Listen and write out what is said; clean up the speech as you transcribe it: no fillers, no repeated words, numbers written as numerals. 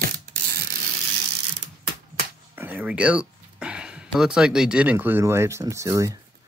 There we go. It looks like they did include wipes. I'm silly.